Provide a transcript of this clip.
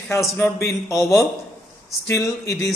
Has not been over. Still it is.